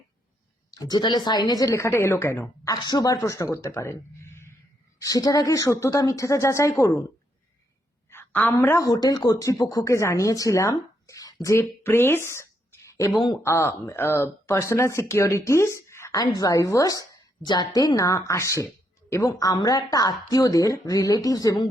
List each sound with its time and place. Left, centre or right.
0.7 s speech: left
2.6 s speech: left
3.2 s speech: left
4.9 s speech: left
8.1 s a woman's voice: left
8.8 s speech: left
11.8 s a sound: left
13.4 s speech: left
16.2 s speech: left
17.4 s a woman's voice: left
17.7 s speech: left
19.5 s speech: left